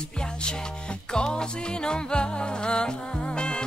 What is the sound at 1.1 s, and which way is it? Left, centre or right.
Music, left.